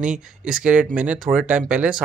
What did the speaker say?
इसके रेट मैंने थोड़े टाइम पहले।